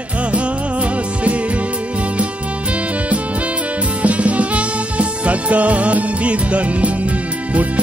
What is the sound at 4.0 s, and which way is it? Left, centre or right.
Music, right.